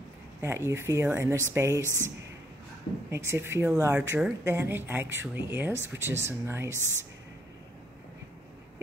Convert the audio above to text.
that you feel in the space. Makes it feel larger than it actually is, which is a nice.